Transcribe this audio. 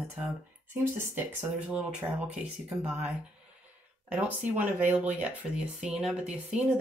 The tub seems to stick, so there's a little travel case you can buy. I don't see one available yet for the Athena, but the Athena